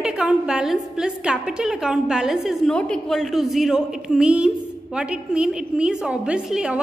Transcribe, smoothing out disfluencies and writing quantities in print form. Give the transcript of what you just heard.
Account balance plus capital account balance is not equal to 0. It means what it means? It means obviously our